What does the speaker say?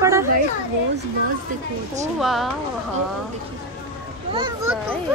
White ରୋଜ bus ଦେଖାଉଛି। ଓ wow, ହଁ।